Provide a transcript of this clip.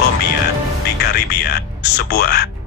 Kolombia, di Karibia, sebuah.